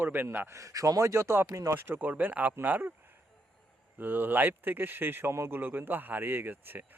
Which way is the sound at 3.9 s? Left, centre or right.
Right.